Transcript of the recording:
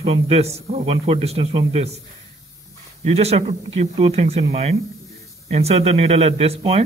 From this, or 1/4 distance from this. You just have to keep two things in mind. Insert the needle at this point.